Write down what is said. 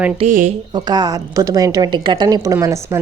ఒక అద్భుతమైనటువంటి ఘటన ఇప్పుడు మన.